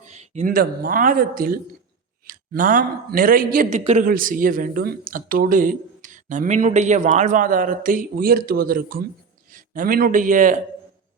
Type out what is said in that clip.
இந்த மாதத்தில் நாம் நிறைய திக்ருகள் செய்ய வேண்டும். அத்தோடு நம்மினுடைய வாழ்வாதாரத்தை உயர்த்துவதற்கும் நம்மினுடைய